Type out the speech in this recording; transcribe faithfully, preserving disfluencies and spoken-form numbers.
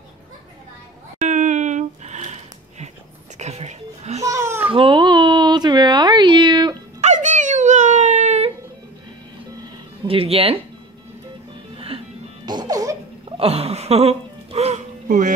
It's covered. Colt, where are you? Ah, there you are. Do it again. Oh, where?